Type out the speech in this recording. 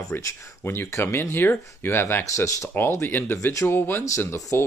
Average. When you come in here, you have access to all the individual ones in the full